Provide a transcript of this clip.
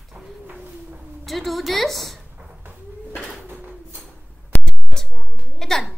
To do this, and done.